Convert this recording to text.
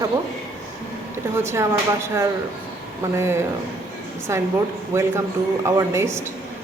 দেখাবো। এটা হচ্ছে আমার বাসার মানে signboard, welcome to our nest.